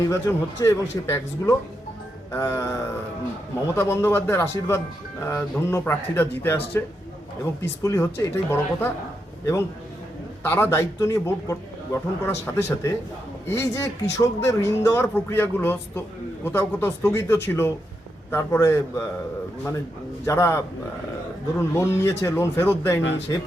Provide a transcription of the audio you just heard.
নির্বাচন হচ্ছে এবং সেই প্যাক্সগুলো মমতা বন্দ্যোপাধ্যায়ের আশীর্বাদ ধন্য প্রার্থীরা জিতে আসছে এবং পিসফুলি হচ্ছে, এটাই বড় কথা। এবং তারা দায়িত্ব নিয়ে বোর্ড গঠন করার সাথে সাথে এই যে কৃষকদের ঋণ দেওয়ার প্রক্রিয়াগুলো কোথাও কোথাও স্থগিত ছিল, তারপরে মানে যারা ধরুন লোন নিয়েছে, লোন ফেরত দেয়নি, সে।